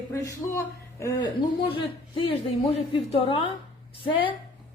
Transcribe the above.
Пройшло, ну, може, тиждень, може, півтора, все.